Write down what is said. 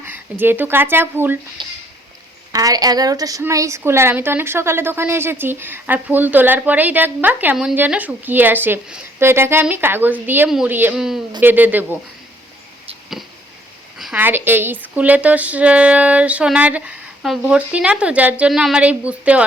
যেহেতু কাঁচা ফুল। আর 11টার সময় স্কুল, আর আমি তো অনেক সকালে দোকানে এসেছি। আর ফুল তোলার পরেই দেখবা কেমন যেন শুকিয়ে আসে। তো এটাকে আমি কাগজ দিয়ে মুড়িয়ে বেঁধে দেবো। আর এই স্কুলে তো সোনার ভর্তি না, তো যার জন্য আমার এই বুঝতে।